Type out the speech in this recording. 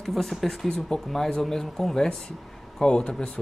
Que você pesquise um pouco mais ou mesmo converse com a outra pessoa.